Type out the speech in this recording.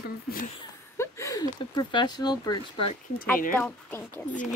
A professional birch bark container. I don't think it's.